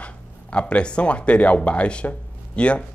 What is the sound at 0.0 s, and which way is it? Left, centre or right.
Speech, left.